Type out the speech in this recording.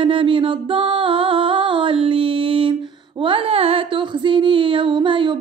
من الضالين. ولا تخزني يوم.